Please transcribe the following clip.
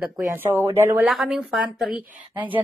Ko yan. So, dahil wala kaming pantry, nandyan.